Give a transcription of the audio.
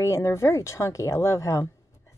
And they're very chunky. I love how